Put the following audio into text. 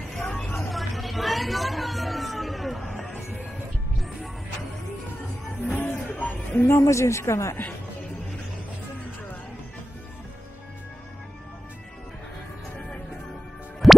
生順しかない。